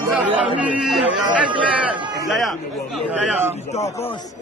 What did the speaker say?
Yaya, yaya.